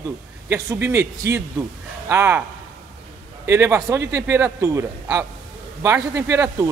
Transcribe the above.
Que é submetido a elevação de temperatura, a baixa temperatura.